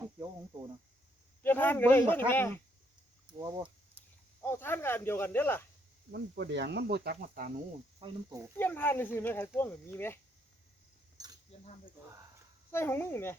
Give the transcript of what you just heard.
เขียวของตัวนะ เปลี่ยนท่านก็ได้ เบิ่งบักคัก แม่ บ่บ่ เอาท่านกันอันเดียวกันเด้อล่ะ มันบ่แดงมันบ่จักมาตาหนูไฟน้ำโต เปลี่ยนท่านซื่อๆแม่ไข่พวงก็มีไหม เปลี่ยนทางไป ใส่ของมึงแม่